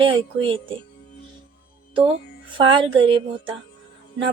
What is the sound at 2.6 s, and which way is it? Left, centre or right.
Speech, centre.